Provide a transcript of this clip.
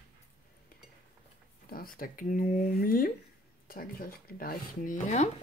Da ist der Gnomi. Zeige ich euch gleich näher.